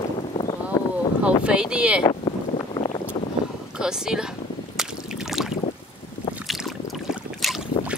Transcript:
哇哦，好肥的耶，可惜了。